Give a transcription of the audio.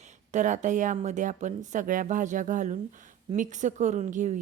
तर आता यामध्ये आपण सगळ्या भाज्या घालून मिक्स करून घेऊया.